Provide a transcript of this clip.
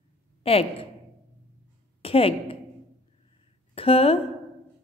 Egg, keg, K.